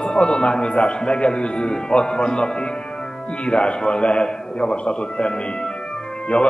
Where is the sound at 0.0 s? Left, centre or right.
Left.